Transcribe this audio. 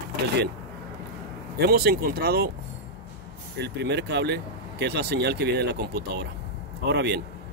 Pues bien, hemos encontrado el primer cable, que es la señal que viene de la computadora. Ahora bien,